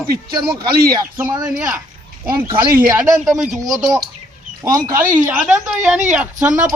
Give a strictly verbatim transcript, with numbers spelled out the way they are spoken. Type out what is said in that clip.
પિક્ચરમાં ખાલી એક્શન મારે ને આ. આમ ખાલી હેડન તમે જુઓ તો, આમ ખાલી હેડન તો એની એક્શન ના.